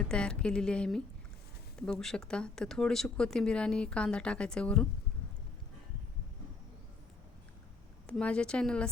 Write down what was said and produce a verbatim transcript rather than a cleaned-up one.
तयार केलेली आहे मी, बघू शकता. तर थोडीशी कोथिंबीर आणि कांदा टाकायचा वरून. तर माझ्या चॅनलला.